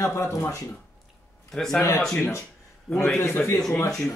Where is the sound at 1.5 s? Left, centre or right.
Centre.